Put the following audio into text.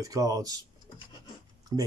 Cards.